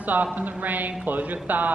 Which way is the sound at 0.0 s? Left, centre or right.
Right.